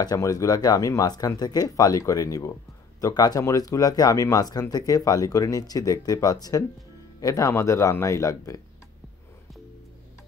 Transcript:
কাঁচামরিচগুলোকে আমি মাঝখান থেকে ফালি করে নিব। তো কাঁচামরিচগুলোকে আমি মাঝখান থেকে ফালি করে নিচ্ছি, দেখতে পাচ্ছেন। এটা আমাদের রান্নাই লাগবে।